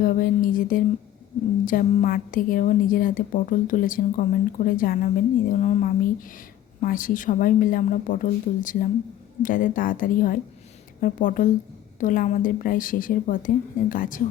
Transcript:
এভাবে নিজেদের যা মাঠ থেকে এরকম নিজের হাতে পটল তুলেছেন কমেন্ট করে জানাবেন। এই দেখুন আমার মামি, মাসি সবাই মিলে আমরা পটল তুলছিলাম যাতে তাড়াতাড়ি হয়। এবার পটল তোলা আমাদের প্রায় শেষের পথে। গাছে।